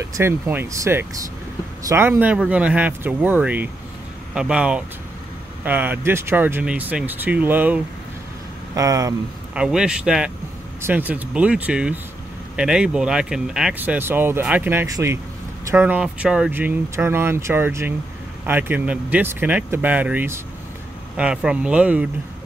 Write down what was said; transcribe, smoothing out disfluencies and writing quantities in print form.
At 10.6. So I'm never going to have to worry about discharging these things too low. I wish that since it's Bluetooth enabled, I can access all the, I can actually turn off charging, turn on charging. I can disconnect the batteries from load.